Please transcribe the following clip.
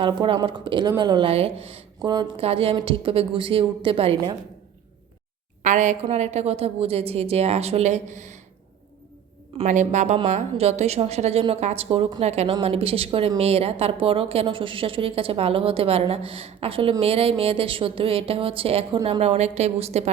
তারপর আমার খুব এলোমেলো লাগে, কোনো কাজে আমি ঠিকভাবে গুছিয়ে উঠতে পারি না। আর এখন আর একটা কথা বুঝেছি যে আসলে মানে বাবা মা যতই সংসারের জন্য কাজ করুক না কেন, মানে বিশেষ করে মেয়েরা, তারপরও কেন শ্বশুর শাশুড়ির কাছে ভালো হতে পারে না। আসলে মেয়েরাই মেয়েদের শত্রু, এটা হচ্ছে এখন আমরা অনেকটাই বুঝতে পারি।